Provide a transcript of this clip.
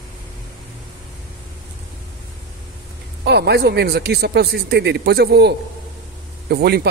Ó, mais ou menos aqui, só pra vocês entenderem. Depois eu vou limpar.